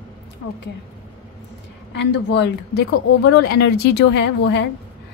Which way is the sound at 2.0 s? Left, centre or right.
Left.